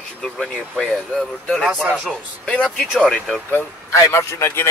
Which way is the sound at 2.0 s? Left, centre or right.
Centre.